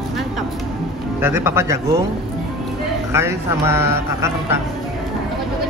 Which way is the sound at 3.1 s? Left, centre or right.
Centre.